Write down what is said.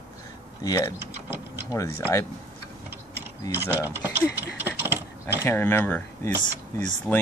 What are these? I can't remember these links.